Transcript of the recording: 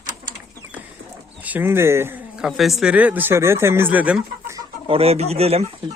Şimdi kafesleri dışarıya temizledim. Oraya bir gidelim.